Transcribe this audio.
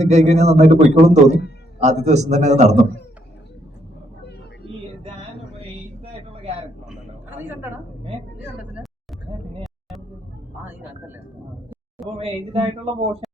ആയി കഴിഞ്ഞാൽ നന്നായിട്ട് പോയിക്കോളും തോന്നി. ആദ്യത്തെ ദിവസം തന്നെ അത് നടന്നു. ഈ ധ്യാൻ ഏജ്ഡ് ആയിട്ടുള്ള ക്യാരക്ടർ ഉണ്ടല്ലോ. നീ കണ്ടടാ? ഏ? നീ കണ്ടതില്ല? പിന്നെ ആ, നീ കണ്ടല്ലേ? അപ്പം ഏജ്ഡ് ആയിട്ടുള്ള പോർഷൻ.